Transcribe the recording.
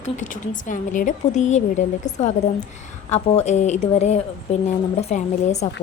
കിച്ചൂട്ടൻസ് ഫാമിലിയുടെ പുതിയ വീഡിയോയിലേക്ക് സ്വാഗതം. അപ്പോൾ ഇതുവരെ പിന്നെ നമ്മുടെ ഫാമിലിയെ സപ്പോർട്ട്